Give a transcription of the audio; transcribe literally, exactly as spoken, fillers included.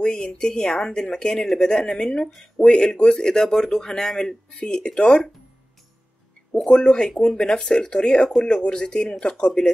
وينتهي عند المكان اللي بدأنا منه، والجزء ده برضو هنعمل فيه إطار، وكله هيكون بنفس الطريقة، كل غرزتين متقابلتين.